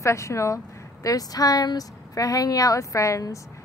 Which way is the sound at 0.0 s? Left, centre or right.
Left.